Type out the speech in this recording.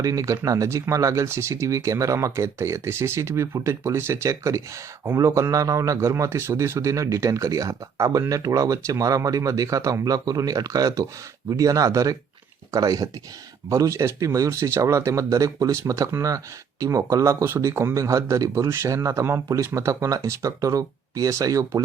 ઘટના નજીકમાં લાગેલ સીસીટીવી કેમેરામાં કેદ થઈ હતી. સીસીટીવી ફૂટેજ પોલીસે ચેક કરી હુમલો કરનારાઓના ઘરમાંથી શોધી શોધીને ડિટેન કર્યા હતા. આ બંને ટોળા વચ્ચે મારામારીમાં દેખાતા હુમલાખોરોની અટકાયતો મીડિયાના આધારે કરાઈ હતી. ભરૂચ એસપી મયુરસિંહ ચાવડા તેમજ દરેક પોલીસ મથકના ટીમો કલાકો સુધી કોમ્બિંગ હાથ ધરી ભરૂચ શહેરના તમામ પોલીસ મથકોના ઇન્સ્પેક્ટરો, પીએસઆઈઓ, પોલીસ.